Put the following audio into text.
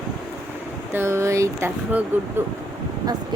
তো এই দেখো গুড্ডু আজকে।